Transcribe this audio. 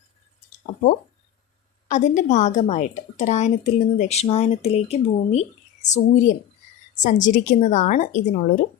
അപ്പോൾ അതിന്റെ ഭാഗമായിട്ട് ഉത്തരായനത്തിൽ നിന്ന് ദക്ഷിണായനത്തിലേക്ക് ഭൂമി, സൂര്യൻ സഞ്ചരിക്കുന്നതാണ് ഇതിനുള്ളൊരു